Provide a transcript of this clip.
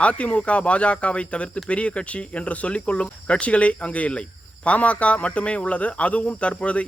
அதிமுக பாஜகவை தவிர்த்து பெரிய கட்சி என்று சொல்லிக்கொள்ளும் கட்சிகளே அங்கு இல்லை. பாமக மட்டுமே உள்ளது. அதுவும் தற்பொழுது